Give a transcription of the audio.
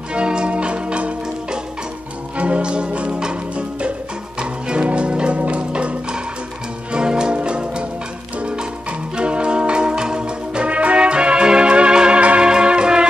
(no speech)